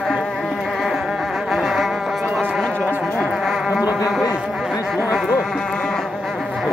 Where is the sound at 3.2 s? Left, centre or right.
Centre.